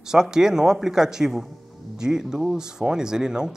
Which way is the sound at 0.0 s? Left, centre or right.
Centre.